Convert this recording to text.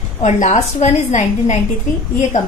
और last one is 1993, ये।